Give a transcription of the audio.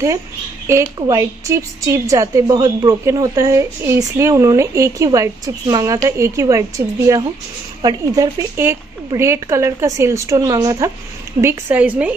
थे एक white chips, chip जाते बहुत ब्रोकन होता है, इसलिए उन्होंने एक ही वाइट चिप्स मांगा था, एक ही वाइट चिप्स दिया हूँ। और इधर पे एक रेड कलर का सेल स्टोन मांगा था बिग साइज में।